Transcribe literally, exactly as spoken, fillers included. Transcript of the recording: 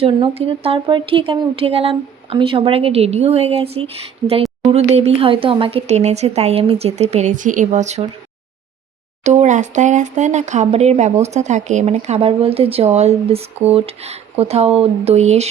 জন্য, কিন্তু তারপরে ঠিক আমি উঠে গেলাম। আমি সবার আগে রেডিও হয়ে গেছি। জানি গুরুদেবী হয়তো আমাকে টেনেছে, তাই আমি যেতে পেরেছি এবছর। তো রাস্তায় রাস্তায় না খাবারের ব্যবস্থা থাকে, মানে খাবার বলতে জল, বিস্কুট, কোথাও দইয়ের।